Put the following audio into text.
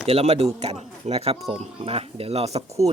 เดี๋ยวเรามาดูกันนะครับผมมาเดี๋ยวรอสักครู่